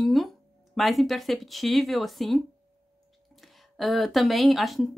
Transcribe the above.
Mais imperceptível, assim. Também acho.